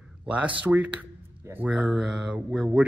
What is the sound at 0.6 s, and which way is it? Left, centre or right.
Speech, centre.